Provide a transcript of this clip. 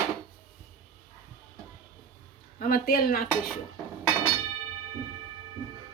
આમાં તેલ નાખીશું.